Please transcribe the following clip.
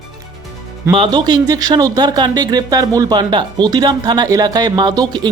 মাদক ইঞ্জেকশন উদ্ধার কাণ্ডে গ্রেপ্তার মূল পাণ্ডা। পতিরাম থানা এলাকায় মাদক।